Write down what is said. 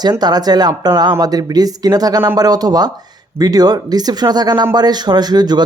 তারা চাইলে আপনারা আমাদের ভিডিও স্ক্রিনে থাকা নাম্বারে অথবা ভিডিও ডিসক্রিপশনে থাকা নাম্বারে সরাসরি যোগাযোগ।